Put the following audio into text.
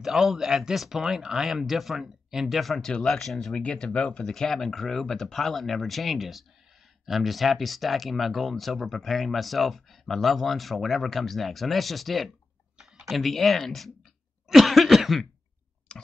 At this point, I am indifferent to elections. We get to vote for the cabin crew, but the pilot never changes. I'm just happy stacking my gold and silver, preparing myself, my loved ones for whatever comes next. And that's just it. In the end,